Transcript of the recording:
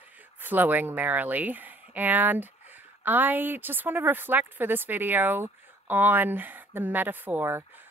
flowing merrily. And I just want to reflect for this video on the metaphor